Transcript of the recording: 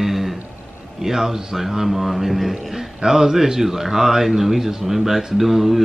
And yeah, I was just like, hi, Mom, and then that was it. She was like, hi, and then we just went back to doing what we